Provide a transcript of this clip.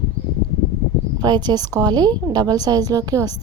Fry చేసుకోవాలి. Double సైజులోకి వస్తాయి.